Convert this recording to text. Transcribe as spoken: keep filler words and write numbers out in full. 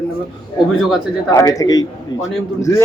অভিযোগ আছে যে তারা আগে থেকেই অনিয়ম দুর্নীতি।